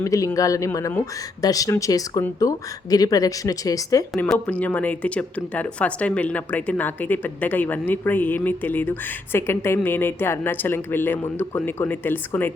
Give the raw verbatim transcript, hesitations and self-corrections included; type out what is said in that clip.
ఎనిమిది లింగాలని మనము దర్శనం చేసుకుంటూ గిరి ప్రదక్షిణ చేస్తే పుణ్యం అని అయితే చెప్తుంటారు. ఫస్ట్ టైం వెళ్ళినప్పుడు అయితే నాకైతే పెద్దగా ఇవన్నీ కూడా ఏమీ తెలియదు. సెకండ్ టైం నేనైతే అరుణాచలంకి వెళ్ళే ముందు కొన్ని కొన్ని తెలుసుకుని.